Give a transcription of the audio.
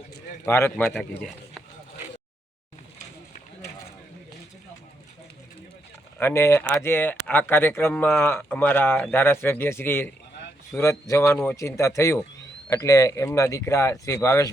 ભારત માતા કી જય. અને આજે આ કાર્યક્રમમાં અમારા ધારાસભ્ય શ્રી સુરત જવાનું ચિંતા થયું એટલે એમના દીકરા શ્રી ભાવેશ.